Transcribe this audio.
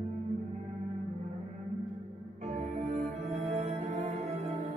(no speech)